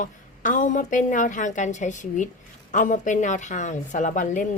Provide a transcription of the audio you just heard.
เอามาเป็นแนวทางการใช้ชีวิต เอามาเป็นแนวทางสารบัญเล่ม